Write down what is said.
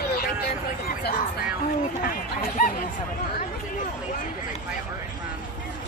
Right there in front of the concession stand. Oh, okay. I keep getting messed up. Place you could like buy art from.